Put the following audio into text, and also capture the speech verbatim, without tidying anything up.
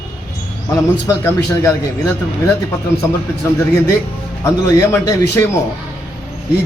మన municipal commissioner గారికి వినతి వినతి పత్రం సమర్పించడం జరిగింది. అందులో ఏమంటే విషయము, ఈ.